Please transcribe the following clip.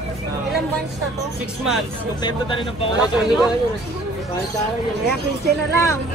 Ilang months na to? 6 months. Kompleto na rin ang bakuna. Kaya 15 na lang.